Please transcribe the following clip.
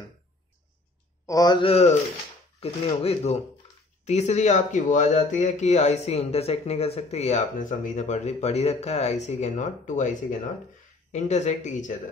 और कितनी हो गई, दो। तीसरी आपकी वो आ जाती है कि आईसी इंटरसेक्ट नहीं कर सकते, ये आपने सभी ने पढ़ी रखा है, IC can not, two IC can not intersect each other.